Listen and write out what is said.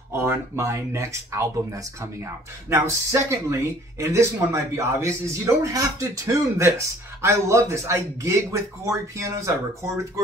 on my next album that's coming out. Now, secondly, and this one might be obvious, is you don't have to tune this. I love this. I gig with Korg pianos. I record with